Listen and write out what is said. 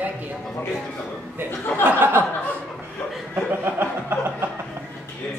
할게요. 밖에서 찍는다고요? 네. 예.